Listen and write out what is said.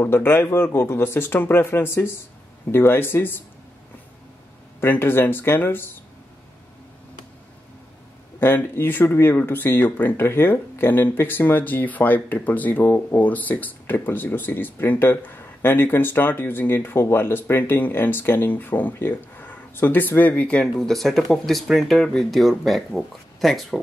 For the driver, go to the system preferences, devices, printers and scanners, and you should be able to see your printer here, Canon Pixma G5000 or 6000 series printer, and you can start using it for wireless printing and scanning from here. So this way we can do the setup of this printer with your MacBook. Thanks for